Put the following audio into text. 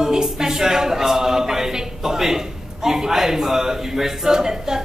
This special Present will actually my benefit topic. If I am an investor, So the third.